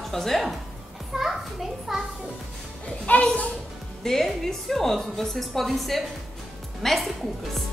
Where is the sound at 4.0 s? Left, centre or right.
Centre.